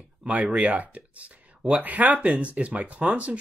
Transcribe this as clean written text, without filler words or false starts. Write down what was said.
my reactants. What happens is my concentration